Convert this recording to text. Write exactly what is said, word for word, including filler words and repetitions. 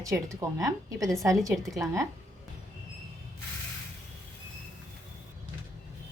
எடுத்துக்கோங்க. இப்போ இதை சலிச்சு எடுத்துக்கலாங்க.